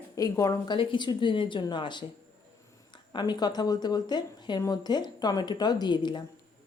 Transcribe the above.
এই গরমকালে কিছু দিনের জন্য আসে। আমি কথা বলতে বলতে এর মধ্যে টমেটোটাও দিয়ে দিলাম।